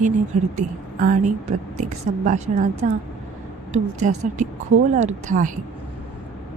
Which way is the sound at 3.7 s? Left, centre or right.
Centre.